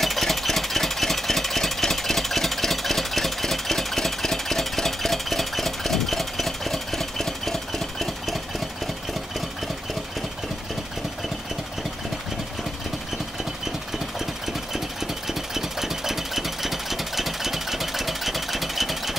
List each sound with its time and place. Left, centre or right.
0.0 s engine: centre
14.7 s engine: centre